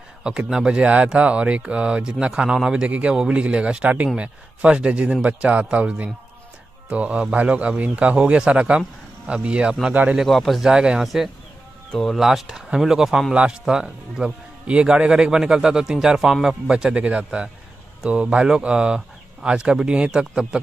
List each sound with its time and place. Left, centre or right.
0.5 s a man's voice: centre
10.1 s speech: centre
10.6 s speech: centre
11.9 s speech: centre
12.2 s speech: centre